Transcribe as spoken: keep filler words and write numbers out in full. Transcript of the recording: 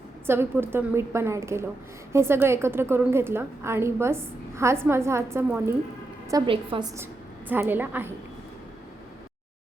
चवीपुरतं मीठ पण ॲड केलं. हे सगळं एकत्र करून घेतलं आणि बस, हाच माझा आजचा मॉर्निंगचा ब्रेकफास्ट झालेला आहे.